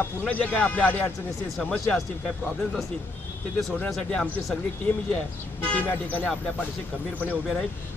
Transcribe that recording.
पूर्ण जे काय आपल्या अडीअडचणी असतील, समस्या असतील, काही प्रॉब्लेम्स असतील, ते ते सोडवण्यासाठी आमची सगळी टीम जी आहे ती टीम या ठिकाणी आपल्या पाठीशी खंबीरपणे उभे राहील.